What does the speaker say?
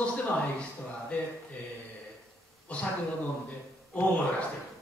そしてエキストラで、お酒を飲んで大声を出している。